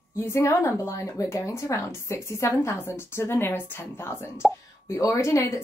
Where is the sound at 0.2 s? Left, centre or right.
Left.